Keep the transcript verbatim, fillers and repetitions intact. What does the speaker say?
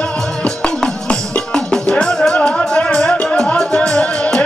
એ રવા દે, રવા દે.